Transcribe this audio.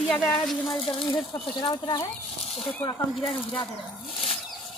दिया गया है। अभी हमारे इधर सब कचरा उचरा है तो थोड़ा कम गिरा है, हम गिरा दे रहे हैं।